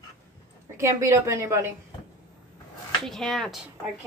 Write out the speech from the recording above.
I can't beat up anybody. She can't. I can't.